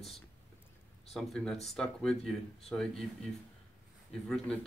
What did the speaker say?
It's something that stuck with you, so you've written it.